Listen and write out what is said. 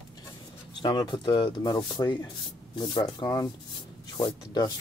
So now I'm going to put the metal plate lid back on. Just wipe the dust.